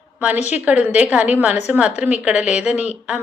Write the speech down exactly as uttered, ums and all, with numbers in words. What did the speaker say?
మనిషి ఇక్కడుందే కానీ మనసు మాత్రం ఇక్కడ లేదని.